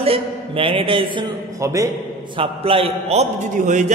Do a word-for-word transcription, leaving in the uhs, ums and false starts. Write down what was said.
Magnetization হবে, supply of যদি হয়ে যায়।